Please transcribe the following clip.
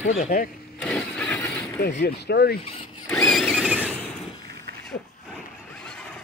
What the heck? Thing's getting sturdy.